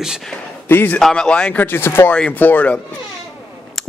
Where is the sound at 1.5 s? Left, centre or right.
Left.